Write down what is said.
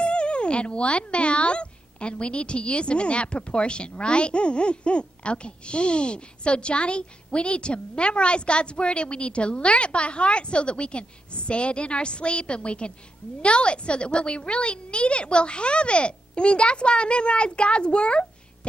and one mouth, and we need to use them in that proportion, right? Okay. Shh. So, Johnny, we need to memorize God's Word, and we need to learn it by heart so that we can say it in our sleep and we can know it so that when we really need it, we'll have it. You mean that's why I memorized God's Word?